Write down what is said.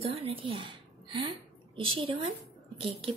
Don't want already ah? Huh? You sure you don't want? Okay, keep.